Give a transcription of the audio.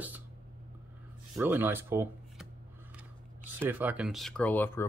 Really nice pull. See if I can scroll up real